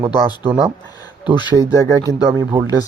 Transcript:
মতো আসতো না। তো সেই জায়গায় কিন্তু আমি ভোল্টেজ।